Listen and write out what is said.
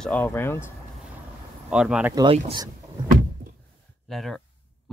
All round. Automatic lights. Leather.